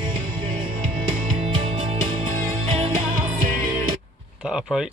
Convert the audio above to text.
That upright.